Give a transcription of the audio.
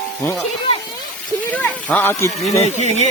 ชี้ด้วย ชี้ด้วย เอากี่ นี่นี่ชี้อย่างนี้